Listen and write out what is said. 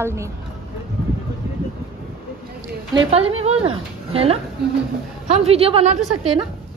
नहीं, नेपाली में बोलना है ना, हम वीडियो बना तो सकते हैं ना।